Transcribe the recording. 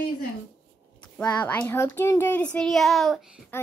Well, I hope you enjoyed this video.